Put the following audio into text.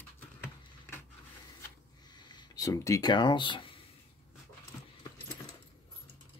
Some decals.